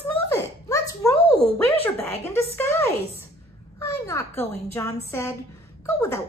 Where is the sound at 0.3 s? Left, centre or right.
Centre.